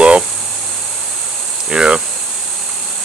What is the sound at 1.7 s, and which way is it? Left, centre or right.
Speech, right.